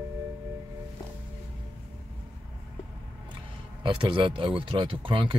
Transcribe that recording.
After that, I will try to crank it.